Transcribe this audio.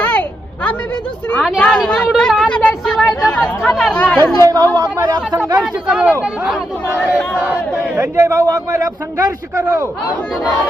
आम्ही बी दुसरी. आणि आम्ही निवडून आणल्याशिवाय दमच खाणार नाही. संजय भाऊ वाघमारे, आप संघर्ष करो. संजय भाऊ वाघमारे, आप संघर्ष करो.